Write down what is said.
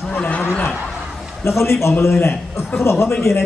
ใช่แล้วนี่แหละ แล้วเขารีบออกมาเลยแหละเขาบอกว่าไม่มีอะไร